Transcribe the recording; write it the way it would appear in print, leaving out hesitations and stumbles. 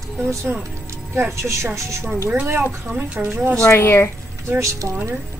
No, it's not. Yeah, just Josh, just run. Where are they all coming from? Is there a Right here. Is there a spawner?